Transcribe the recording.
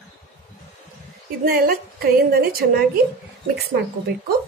ಇದನ್ನ ಎಲ್ಲ ಕೈಯಿಂದನೇ ಚೆನ್ನಾಗಿ ಮಿಕ್ಸ್ ಮಾಡ್ಕೋಬೇಕು.